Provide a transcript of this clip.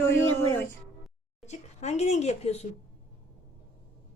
Yapıyoruz. Hangi rengi yapıyorsun?